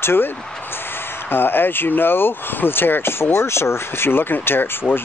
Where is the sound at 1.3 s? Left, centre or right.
Left.